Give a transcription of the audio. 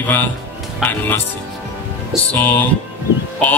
And mercy. So.